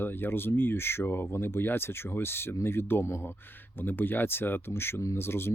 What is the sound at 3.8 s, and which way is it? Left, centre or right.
Speech, left.